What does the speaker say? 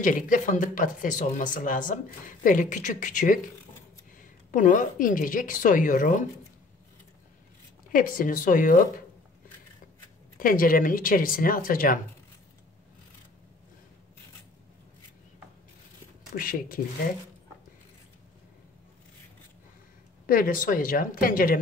Öncelikle fındık patates olması lazım. Böyle küçük küçük bunu incecik soyuyorum. Hepsini soyup tenceremin içerisine atacağım. Bu şekilde böyle soyacağım. Tenceremi